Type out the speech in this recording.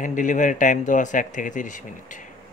Delivery time দেওয়া আছে 1 থেকে 30 মিনিট।